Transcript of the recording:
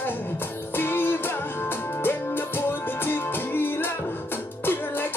Fever when you pour the tequila, feel like.